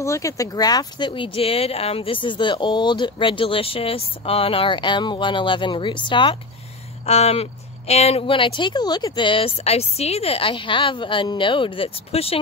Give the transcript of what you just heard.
Look at the graft that we did. This is the old Red Delicious on our M111 rootstock. And when I take a look at this, I see that I have a node that's pushing